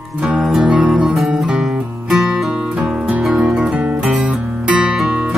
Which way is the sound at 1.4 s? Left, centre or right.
Centre.